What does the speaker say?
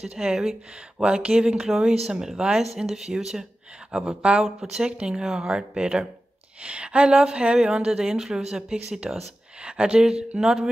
Harry while giving Chloe some advice in the future about protecting her heart better. I love Harry under the influence of pixie dust. I did not.